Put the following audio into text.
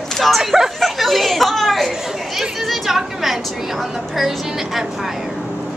Sorry, this is really hard. This is a documentary on the Persian Empire.